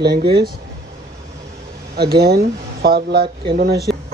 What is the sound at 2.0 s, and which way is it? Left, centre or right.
Speech, right.